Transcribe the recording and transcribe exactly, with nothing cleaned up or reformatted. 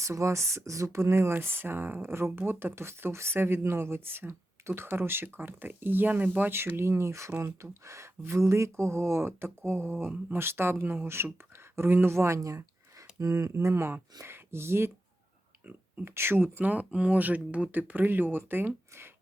У вас зупинилася робота, то, то все відновиться. Тут хороші карти. І я не бачу лінії фронту. Великого такого масштабного, щоб руйнування н- нема. Є чутно, можуть бути прильоти.